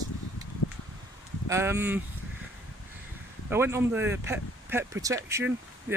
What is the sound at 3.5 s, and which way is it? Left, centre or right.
Speech, centre.